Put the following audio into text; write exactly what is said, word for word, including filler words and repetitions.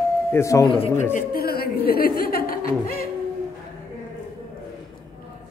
ए साउन्डहरू पनि रहेछ। त्यस्तै लगाइदिँदो रहेछ।